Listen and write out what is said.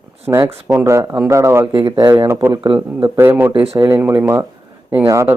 Snacks போன்ற அன்றாட வாழ்க்கைக்கு தேவையான பொருட்கள் இந்த பேமோட்டி செயலியின் மூலிமா நீங்கள் ஆர்டர்.